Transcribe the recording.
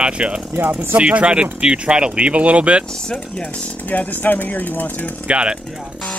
Gotcha. Yeah, but so do you try to leave a little bit? So, yes. Yeah, this time of year you want to. Got it. Yeah.